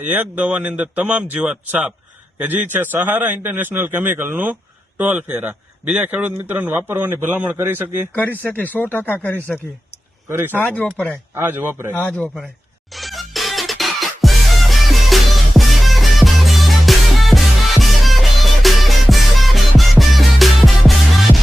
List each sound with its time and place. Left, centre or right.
0.0 s speech: right
1.2 s speech: centre
2.4 s a man's voice: right
8.1 s speech: left
10.2 s a man's voice: right
10.6 s speech: left
11.3 s a man's voice: right
11.9 s speech: left
12.9 s music: centre